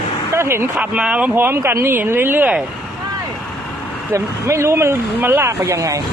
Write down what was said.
ก็เห็นขับมาพร้อมๆกันนี่เรื่อยๆ แต่ไม่รู้มันลากไปยังไง